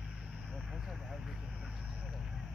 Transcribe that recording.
버섯 알고 좀 찾아가요.